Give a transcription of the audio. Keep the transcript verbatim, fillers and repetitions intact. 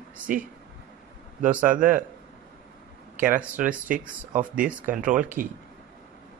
See, those are the characteristics of this control key.